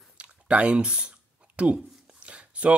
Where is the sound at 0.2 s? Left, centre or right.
Right.